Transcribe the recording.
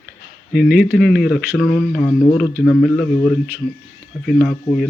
నీ నీతిని నీ రక్షణను నా నోరు దినమెల్లా వివరించును. అవి నాకు.